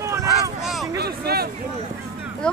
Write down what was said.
Fingers are so skinny.